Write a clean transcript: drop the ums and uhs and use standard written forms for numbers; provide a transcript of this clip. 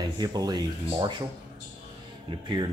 Hippolyte Marshall. It appeared